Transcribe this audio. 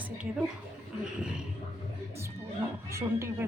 ಸಿಟಿದು spoon ಶುಂಠಿ.